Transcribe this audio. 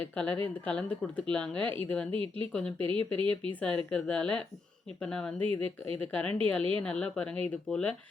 கலந்து கொடுத்துக்கலாங்க. இது வந்து இட்லி கொஞ்சம் பெரிய பெரிய பீஸாக இருக்கிறதால இப்போ நான் வந்து இது கரண்டியாலேயே நல்லா பாருங்கள், இது போல்.